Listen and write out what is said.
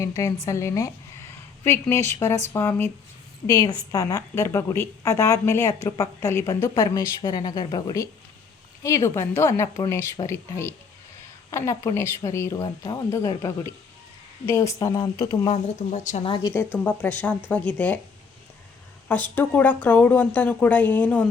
ಎಂಟ್ರೆನ್ಸಲ್ಲೇ ವಿಘ್ನೇಶ್ವರ ಸ್ವಾಮಿ ದೇವಸ್ಥಾನ ಗರ್ಭಗುಡಿ. ಅದಾದಮೇಲೆ ಅದ್ರ ಪಕ್ಕದಲ್ಲಿ ಬಂದು ಪರಮೇಶ್ವರನ ಗರ್ಭಗುಡಿ. ಇದು ಬಂದು ಅನ್ನಪೂರ್ಣೇಶ್ವರಿ ತಾಯಿ, ಅನ್ನಪೂರ್ಣೇಶ್ವರಿ ಇರುವಂಥ ಒಂದು ಗರ್ಭಗುಡಿ. ದೇವಸ್ಥಾನ ಅಂತೂ ತುಂಬ ಅಂದರೆ ತುಂಬ ಚೆನ್ನಾಗಿದೆ, ತುಂಬ ಪ್ರಶಾಂತವಾಗಿದೆ. ಅಷ್ಟು ಕೂಡ ಕ್ರೌಡು ಅಂತಲೂ ಕೂಡ ಏನು.